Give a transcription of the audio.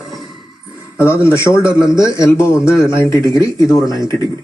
அதாவது இந்த ஷோல்டர்லேருந்து எல்போ வந்து 90 டிகிரி, இது ஒரு 90 டிகிரி.